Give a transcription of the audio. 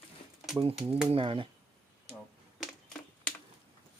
เบิ่งหูเบิ่งหน้านะ ครับ